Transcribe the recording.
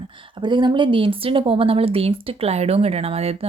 അപ്പോഴത്തേക്ക് നമ്മൾ Dienstന് പോകുമ്പോൾ നമ്മൾ Dienst Kleidung ഇടണം. അതായത്.